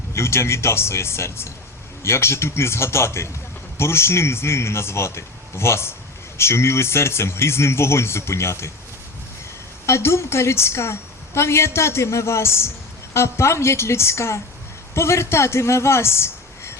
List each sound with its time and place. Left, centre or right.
0.1 s speech: left
9.8 s a man's voice: left